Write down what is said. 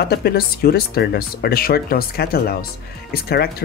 Scotopenas eurysternus, or the short-nosed cattle louse, is characterized